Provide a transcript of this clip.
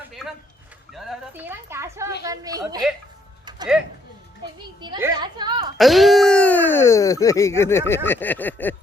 เตะกันเดี๋ยวเดี๋ยว ตีร่างกาโชว์กันวิ่ง เอาเตะเตะ ไอ้วิ่งตีร่างกาโชว์ เออ